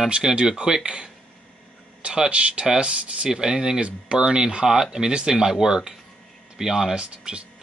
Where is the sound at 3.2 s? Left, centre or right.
Right.